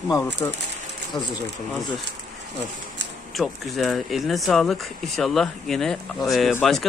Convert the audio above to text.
Mavruka hazır arkadaşlar. Hazır. Evet. Çok güzel. Eline sağlık. İnşallah yine başka.